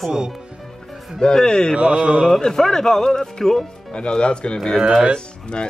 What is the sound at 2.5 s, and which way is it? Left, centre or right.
Speech, centre.